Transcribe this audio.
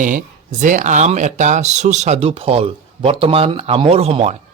যে আম এটা সুস্বাদু ফল। বৰ্তমান আমৰ সময়।